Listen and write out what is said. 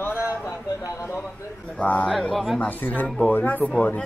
بله، یه مسیر هی باریک و باریک.